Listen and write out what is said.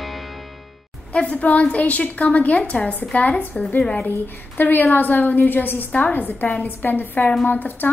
If the Bronze Age should come again, Teresa Giudice will be ready. The Real Housewife of New Jersey star has apparently spent a fair amount of time